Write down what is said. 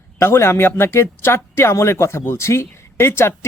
তাহলে আমি আপনাকে চারটি আমলের কথা বলছি। এই চারটি